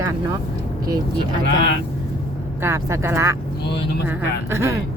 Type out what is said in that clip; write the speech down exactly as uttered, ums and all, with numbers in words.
ารย์เนาะเกจิอาจารย์ กราบสักการะ โอ้ยนมัสการ